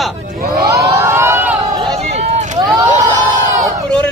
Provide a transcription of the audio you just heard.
भरपूर हो रहे।